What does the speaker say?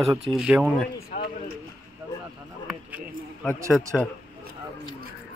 सोची देंगे। अच्छा।